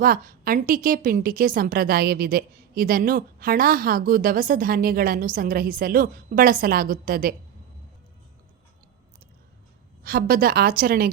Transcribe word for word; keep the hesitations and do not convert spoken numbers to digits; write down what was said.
ಅಂಟಿಕೆ ಪಿಂಟಿಕೆ ಸಂಪ್ರದಾಯವಿದೆ. ಇದನ್ನು ಹಣ ಹಾಗೂ ದವಸ ಧಾನ್ಯಗಳನ್ನು ಸಂಗ್ರಹಿಸಲು ಬಳಸಲಾಗುತ್ತದೆ. ಹಬ್ಬದ ಆಚರಣೆ.